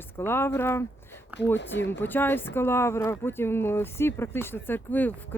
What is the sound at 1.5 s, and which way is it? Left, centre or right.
Speech, left.